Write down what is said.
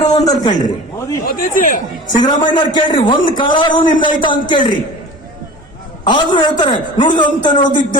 ಒಂದ್ ಅನ್ಕೊಂಡ್ರಿ. ಸಿದ್ದರಾಮಯ್ಯನವ್ರು ಕೇಳ್ರಿ, ಒಂದ್ ಕಾಳಾರು ನಿಮ್ದಾಯ್ತಾ ಅಂತ ಕೇಳ್ರಿ. ಆದ್ರೂ ಹೇಳ್ತಾರೆ, ನುಡಿದಂತೆ ನುಡಿದಿದ್ದೆ.